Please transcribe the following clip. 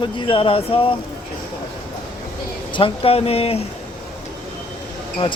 소지자라서 잠깐의.